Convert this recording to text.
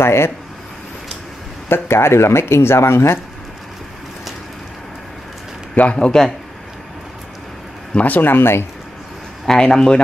Size S. Tất cả đều là made in Japan hết. Rồi ok. Mã số 5 này, ai 50.